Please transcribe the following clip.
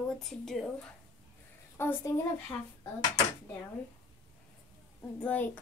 What to do. I was thinking of half up, half down. Like,